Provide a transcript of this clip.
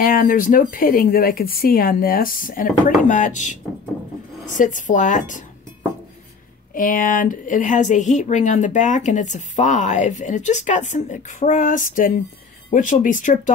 And there's no pitting that I could see on this, and it pretty much sits flat. And it has a heat ring on the back, and it's a 5, and it just got some crust, and which will be stripped